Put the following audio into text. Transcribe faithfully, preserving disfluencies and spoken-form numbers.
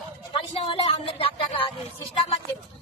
కలిసిన వాళ్ళే అందరు డాక్టర్లు, అది సిస్టర్లు వచ్చారు.